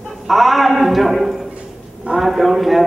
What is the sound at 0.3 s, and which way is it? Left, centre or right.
A man's voice, centre.